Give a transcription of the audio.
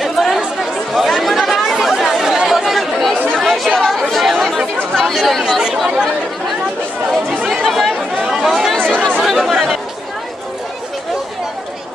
Numaranız kaç? Ondan sonrasına numara.